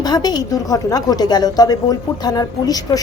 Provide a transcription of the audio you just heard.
ভাবে এই দুর্ঘটনা ঘটে গেল? তবে বোলপুর থানার পুলিশ।